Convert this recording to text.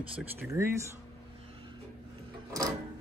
6 degrees.